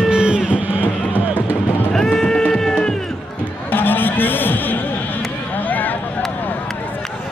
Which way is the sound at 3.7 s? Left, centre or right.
Left.